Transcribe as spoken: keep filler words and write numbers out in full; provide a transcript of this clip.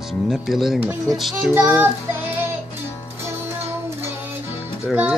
He's manipulating the footstool. There he